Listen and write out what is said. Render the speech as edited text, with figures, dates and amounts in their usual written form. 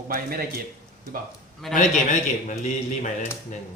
ใบไม่ได้เกรดหรือเปล่า ไม่ได้เกรดไม่ได้เกรดเหมือนรีใหม่เลยหนึ่ง